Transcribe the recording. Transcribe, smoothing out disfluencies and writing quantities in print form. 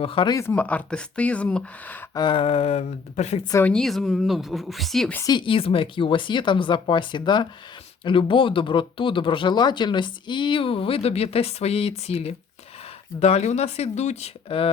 Харизма, артистизм, перфекціонізм, ну, всі ізми, які у вас є там в запасі, да? Любов, доброту, доброжелательність, і ви доб'єтесь своєї цілі. Далі у нас ідуть.